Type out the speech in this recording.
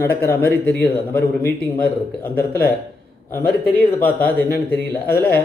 நடக்கிற மாதிரி தெரியுது. அந்த மாதிரி ஒரு மீட்டிங் மாதிரி இருக்குது அந்த இடத்துல. அந்த மாதிரி தெரியுது பார்த்தா அது என்னன்னு தெரியல. அதில்.